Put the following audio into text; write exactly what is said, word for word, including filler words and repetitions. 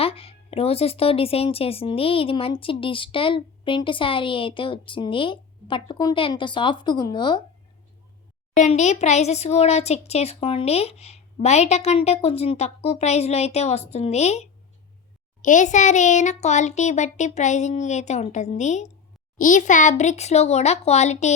రోజెస్తో design చేసింది. ఇది మంచి డిజిటల్ ప్రింట్ శారీ అయితే వచ్చింది. పట్టుకుంటే ఎంత సాఫ్ట్గా ఉందో చూడండి. ప్రైజెస్ కూడా చెక్ చేసుకోండి. బయట కంటే కొంచెం తక్కువ ప్రైస్లో అయితే వస్తుంది. ఏ శారీ అయినా క్వాలిటీ బట్టి ప్రైజింగ్ అయితే ఉంటుంది. ఈ ఫ్యాబ్రిక్స్లో కూడా క్వాలిటీ.